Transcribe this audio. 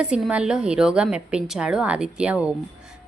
సినిమాల్లో హీరోగా మెప్పించాడు ఆదిత్య ఓం.